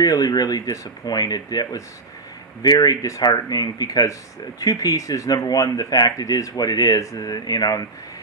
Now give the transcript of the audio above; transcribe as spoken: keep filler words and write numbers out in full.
Really, really disappointed. That was very disheartening because two pieces. Number one, the fact it is what it is, uh, you know.